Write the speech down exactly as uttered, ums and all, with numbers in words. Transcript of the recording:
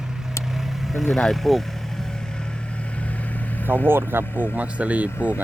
เพิ่นสิได้ปลูก ข้าวโพดครับปลูกมักสลีปลูก